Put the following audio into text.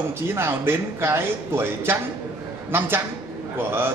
Đồng chí nào đến cái tuổi chẵn, năm chẵn của.